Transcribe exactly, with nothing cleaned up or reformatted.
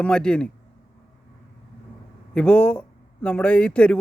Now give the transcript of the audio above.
മാറ്റിയതിന്. ഇപ്പോൾ നമ്മുടെ ഈ തെരുവ്.